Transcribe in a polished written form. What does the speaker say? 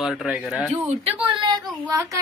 बार try करा। झूठ बोले कौआ।